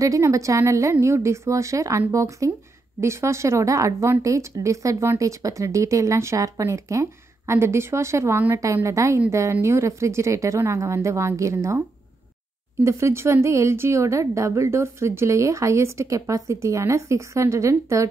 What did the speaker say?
Already நம்ம சேனலில் new dishwasher unboxing, டிஷ்வாஷரோட advantage disadvantage பற்றின டீட்டெயிலாம் ஷேர் பண்ணியிருக்கேன். அந்த டிஷ்வாஷர் வாங்கின டைமில் தான் இந்த நியூ ரெஃப்ரிஜிரேட்டரும் நாங்கள் வந்து வாங்கியிருந்தோம். இந்த ஃப்ரிட்ஜ் வந்து எல்ஜியோட டபுள் டோர் ஃப்ரிட்ஜ்லேயே ஹையஸ்ட் கெப்பாசிட்டியான 630.